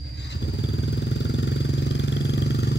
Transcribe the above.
(no speech)